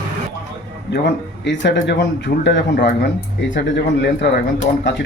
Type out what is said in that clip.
যখন এই সাইডে যখন ঝুলটা যখন রাখবেন, এই সাইডে যখন লেন্থটা রাখবেন, তখন কাঁচি।